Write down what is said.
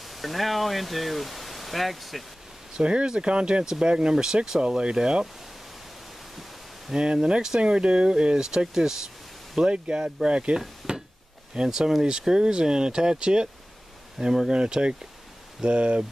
We're now into bag 6. So here's the contents of bag number 6 all laid out. And the next thing we do is take this blade guide bracket and some of these screws and attach it. And we're going to take the